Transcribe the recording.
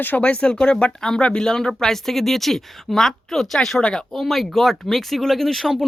সবাই সেল করে, বাট আমরা বিল্লাল প্রাইস থেকে দিয়েছি মাত্র 400 টাকা। ও মাই গড, মেক্সিগুলো কিন্তু সম্পূর্ণ।